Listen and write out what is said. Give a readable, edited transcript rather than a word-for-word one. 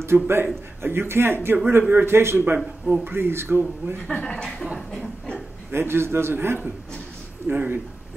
You can't get rid of irritation by, oh, please go away. That just doesn't happen. All right.